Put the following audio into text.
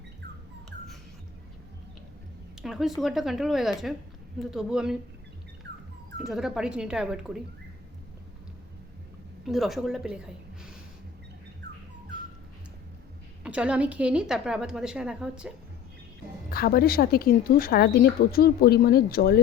এখন সুগারটা কন্ট্রোল হয়ে গেছে, কিন্তু তবুও আমি যতটা পারি চিনিটা অ্যাভয়েড করি, কিন্তু রসগোল্লা পেলে খাই। চলো আমি খেয়ে নিই, তারপর আবার তোমাদের সাথে দেখা হচ্ছে। খাবারের সাথে কিন্তু সারাদিনে প্রচুর পরিমাণে জলের।